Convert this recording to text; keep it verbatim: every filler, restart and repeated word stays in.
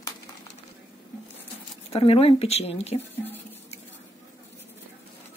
Формируем печеньки.